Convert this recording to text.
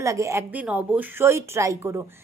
লাগে, একদিন অবশ্যই ট্রাই করো।